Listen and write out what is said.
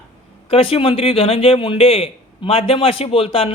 कृषी मंत्री धनंजय मुंडे माध्यमाशी बोलताना.